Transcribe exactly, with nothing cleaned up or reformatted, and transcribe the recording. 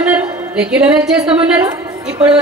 Regularise చేస్తామన్నారు. ఇప్పటి.